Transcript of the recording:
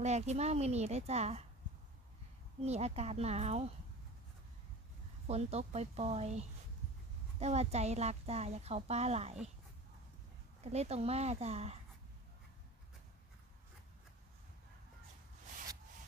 แรกที่มามื้อนี้เลยจ้า มื้อนี้อากาศหนาว ฝนตกปรอยๆ แต่ว่าใจรักจ้า อยากเข้าป่าหลาย ก็เลยต้องมาจ้า